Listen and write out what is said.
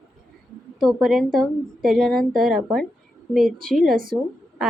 तोपर्यंत त्याच्यानंतर आपण मिरची, लसूण.